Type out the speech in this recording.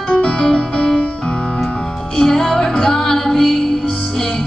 Yeah, we're gonna be sinking.